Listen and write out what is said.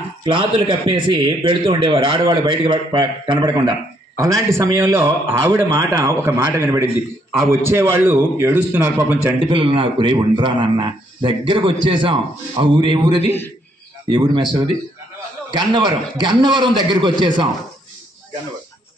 క్లాతులు కప్పేసి వెళుతూ ఉండేవారు, ఆడవాళ్ళు బయటకు కనపడకుండా. అలాంటి సమయంలో ఆవిడ ఒక మాట వినబడింది. ఆ వచ్చేవాళ్ళు ఏడుస్తున్నారు, పాపం చంటి పిల్లలు ఉన్నారు. ఒరే ఉండరా నాన్న, దగ్గరకు వచ్చేసాం. ఆ ఊరు ఏ ఊరది? ఏ ఊరు మేస్టర్ అది? గన్నవరం. గన్నవరం దగ్గరకు వచ్చేసాం. గన్నవరం.